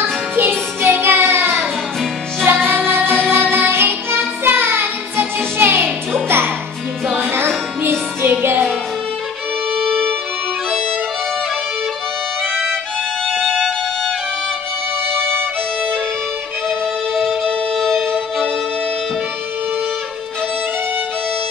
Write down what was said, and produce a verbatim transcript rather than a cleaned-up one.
Kissed a girl. Sha la la la la la, ain't that sad? It's such a shame. Too bad you're gonna miss your girl.